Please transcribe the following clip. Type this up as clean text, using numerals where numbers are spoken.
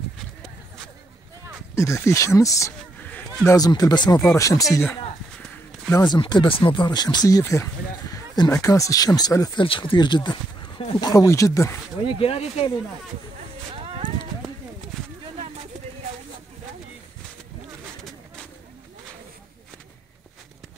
إذا في شمس لازم تلبس نظارة شمسية، لازم تلبس نظارة شمسية. في انعكاس الشمس على الثلج خطير جدا وقوي جدا.